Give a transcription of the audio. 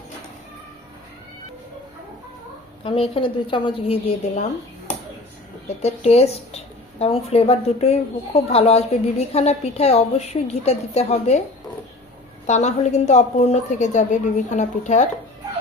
আমি এখানে 2 চামচ ঘি দিয়ে দিলাম। এতে টেস্ট এবং ফ্লেভার দুটোই খুব ভালো আসবে। বিবিখানা পিঠায় অবশ্যই ঘিটা দিতে হবে, তা না হলে কিন্তু অপূর্ণ থেকে যাবে বিবিখানা পিঠার।